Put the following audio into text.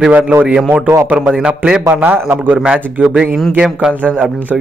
ரிவார்டில் ஒரு எமோட்டோ, அப்புறம் பார்த்தீங்கன்னா ப்ளே பண்ணால் நமக்கு ஒரு magic cube, in game consent அப்படின்னு சொல்லி.